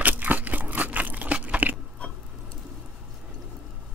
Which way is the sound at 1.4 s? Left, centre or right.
Right.